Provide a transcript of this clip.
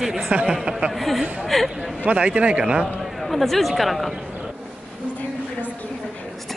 いですね。まだ開いてないかな。まだ10時からか。ステンドグラス綺麗だね。ステ